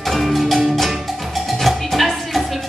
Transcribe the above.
The essence of